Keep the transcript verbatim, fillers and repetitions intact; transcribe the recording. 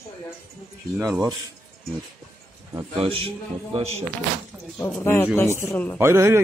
Kimler var? Evet. Yaklaş, yaklaş, yaklaş. Buradan yaklaştırırım ben. Hayır hayır.